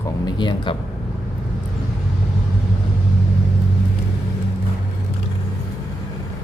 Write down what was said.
ของแม่เฮียงครับ